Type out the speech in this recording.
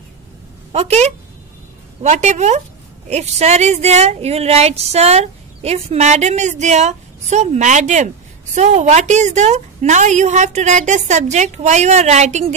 Okay, whatever. If sir is there, you will write sir. If madam is there, so madam. So what is the, now you have to write the subject why you are writing.